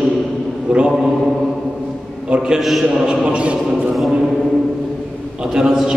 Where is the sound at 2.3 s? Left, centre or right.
Centre.